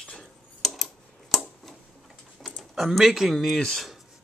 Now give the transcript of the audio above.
I'm making these